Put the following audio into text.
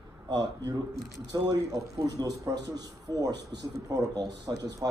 Utility of push dose pressors for specific protocols such as